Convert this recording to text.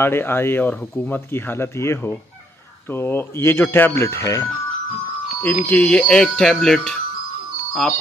आए और हुकूमत की हालत ये हो तो ये जो टैबलेट है इनकी, ये एक टैबलेट आप।